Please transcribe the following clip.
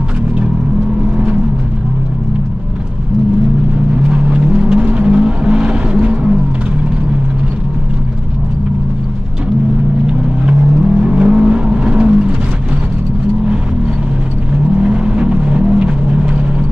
(no speech)